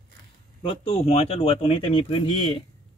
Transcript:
รถตู้หัวจรวดตรงนี้จะมีพื้นที่